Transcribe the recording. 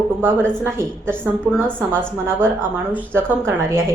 कुटुंबावरच नाही तर संपूर्ण समाज मनावर अमानुष जखम करणारी आहे.